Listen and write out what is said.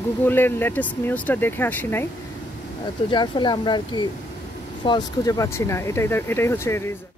গুগলের লেটেস্ট নিউজটা দেখে আসি নাই, তো যার ফলে আমরা আর কি ফলস খুঁজে পাচ্ছি না। এটাই হচ্ছে রিজন।